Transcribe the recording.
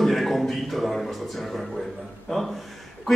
Viene convinto da una dimostrazione come quella, no?